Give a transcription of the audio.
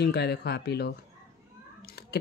का देखो आप ही लोग।